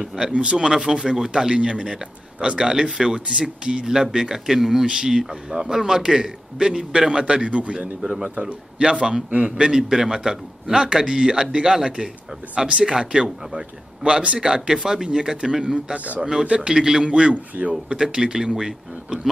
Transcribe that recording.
Muso mana fɛn o fɛn kɛ, o t'ale ɲɛ minɛ da, parce que ale fɛ o tɛ se k'i labɛn ka kɛ ninnu si ye. Balimakɛ, bɛɛ n'i bɛrɛmata de don koyi. Bɛɛ n'i bɛrɛmata don. I y'a faamu? Bɛɛ n'i bɛrɛmata don. N'a ka di i ye, a dege a la kɛ, a bɛ se k'a kɛ o. Bon, a bɛ se k'a kɛ f'a bɛ ɲɛ ka tɛmɛ ninnu ta kan, mais o tɛ tile kelen ko ye o. O tɛ tile kelen ko ye. O tuma.